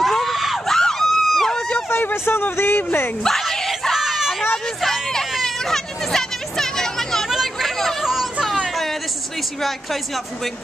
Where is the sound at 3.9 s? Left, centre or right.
Centre.